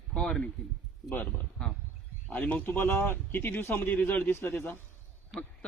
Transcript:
फवारणी केली. बर बर. हा. आणि मग तुम्हाला किती दिवसामध्ये रिझल्ट दिसला त्याचा? फक्त.